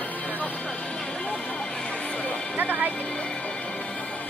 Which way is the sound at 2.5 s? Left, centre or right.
Right.